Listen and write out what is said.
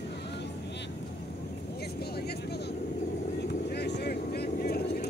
Yes, brother. Yes, brother.